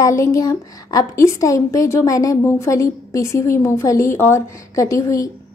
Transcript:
डालेंगे हम। अब इस टाइम पे जो मैंने मूंगफली, पीसी हुई मूंगफली और कटी हुई